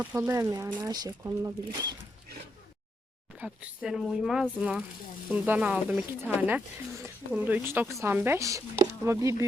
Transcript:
Kapalı hem yani her şey konulabilir. Kaktüslerim uymaz mı? Bundan aldım iki tane. Bunda 3.95 ama bir